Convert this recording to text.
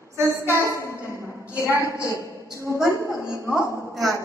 સંસ્કાર સિંચનમાં કિરણ 1, જોબન પગીનો ઉદ્ધાર.